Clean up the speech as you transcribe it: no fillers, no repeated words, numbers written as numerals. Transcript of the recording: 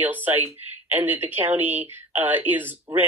Site, and that the county is